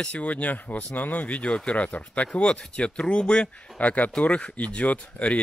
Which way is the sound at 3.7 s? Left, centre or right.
Left.